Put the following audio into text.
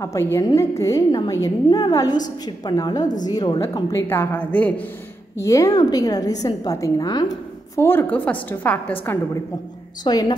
அப்போ என்னுக்கு நம்ம என்ன வேல்யூ சப்ஸ்டியூட் பண்ணாலும் அது ஜீரோவில் கம்ப்ளீட் ஆகாது. ஏன் அப்படிங்கிற ரீசன் பார்த்தீங்கன்னா, ஃபோருக்கு ஃபஸ்ட்டு ஃபேக்டர்ஸ் கண்டுபிடிப்போம். ஸோ என்ன?